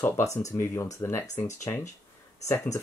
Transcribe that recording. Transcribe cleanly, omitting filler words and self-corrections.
Top button to move you on to the next thing to change. Second to